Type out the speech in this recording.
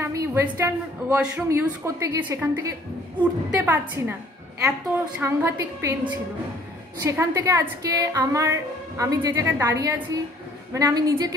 আমি western washroom use করতে গিয়ে সেখান থেকে উঠতে পারছি না, এত সাংঘাতিক পেন ছিল। সেখান থেকে আজকে আমি যে জায়গায় দাঁড়িয়ে আছি, মানে আমি নিজেকে।